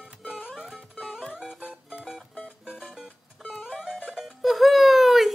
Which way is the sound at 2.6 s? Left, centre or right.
Centre.